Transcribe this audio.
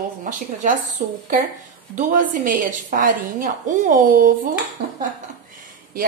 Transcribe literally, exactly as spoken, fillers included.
Uma xícara de açúcar, duas e meia de farinha, um ovo. E